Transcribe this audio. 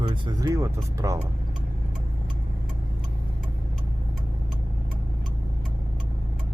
Зліва та справа.